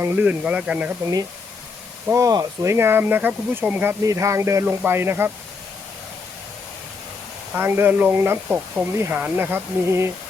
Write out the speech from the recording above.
งลื่นก็แล้วกันนะครับ ตรงนี้ ก็สวยงามนะครับ คุณผู้ชมครับ นี่ทางเดินลงไปนะครับ ทางเดินลงน้ำตกพรหมวิหารนะครับ มี